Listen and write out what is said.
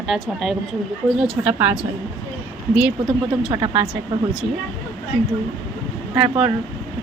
6টা এরকম সময়, কোনোদিনও 6টা 5 হয়নি। বিয়ের প্রথম প্রথম 6টা 5 একবার হয়েছিল, কিন্তু তারপর।